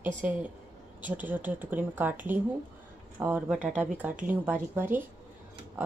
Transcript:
ऐसे छोटे छोटे टुकड़े में काट ली हूँ और बटाटा भी काट ली हूँ बारीक बारीक। और।